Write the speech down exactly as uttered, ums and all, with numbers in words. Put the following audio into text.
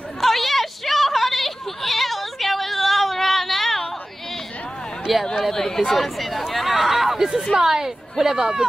Oh yeah, sure, honey. Yeah, let's go with it all right now. Yeah. Yeah, whatever the visit. This is my whatever.